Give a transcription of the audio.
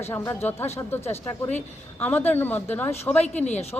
আমরা যথাসাধ্য চেষ্টা করি, আমাদের মধ্যে নয়, সবাইকে নিয়ে।